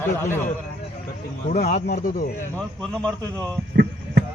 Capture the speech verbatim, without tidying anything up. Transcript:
पुढून हात मारतो तो. मग पूर्ण मारतोय तो.